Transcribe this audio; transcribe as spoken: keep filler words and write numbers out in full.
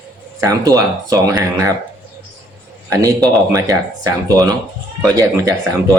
สามตัวสองหางนะครับ อันนี้ก็ออกมาจากสามตัวเนาะก็แยกมาจากสามตัว